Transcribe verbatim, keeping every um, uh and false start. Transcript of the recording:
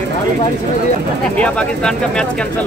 India Pakistan का match cancel.